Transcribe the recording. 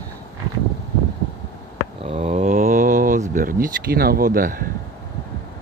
O, zbiorniczki na wodę.